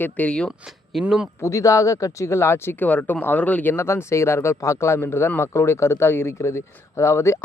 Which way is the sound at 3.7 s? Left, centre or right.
Left.